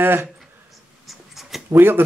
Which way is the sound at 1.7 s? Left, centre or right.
Right.